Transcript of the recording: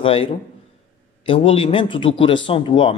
É o alimento do coração do homem.